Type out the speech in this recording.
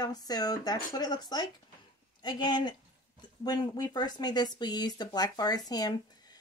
So that's what it looks like. Again, when we first made this, we used the Black Forest ham.